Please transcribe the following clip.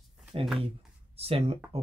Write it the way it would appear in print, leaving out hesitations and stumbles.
And the same.